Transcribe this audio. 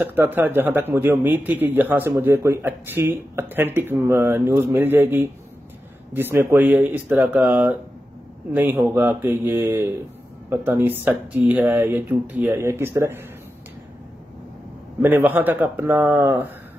सकता था, जहां तक मुझे उम्मीद थी कि यहां से मुझे कोई अच्छी ऑथेंटिक न्यूज़ मिल जाएगी जिसमें कोई इस तरह का नहीं होगा कि ये पता नहीं सच्ची है या झूठी है या किस तरह। मैंने वहां तक अपना।